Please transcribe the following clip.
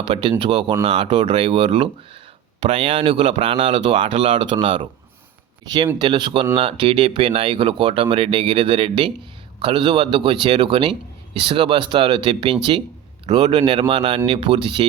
పట్టించుకోకున్న auto డ్రైవర్లు ప్రయాణికుల ప్రాణాలతో ఆటలాడుతున్నారు. విషయం తెలుసుకున్న టీడీపీ నాయకులు కోటంరెడ్డి గిరిధర్రెడ్డి కలుజు వద్దకు చేరుకుని ఇసుక బస్తాలు తెప్పించి రోడ్డు నిర్మాణాన్ని పూర్తి.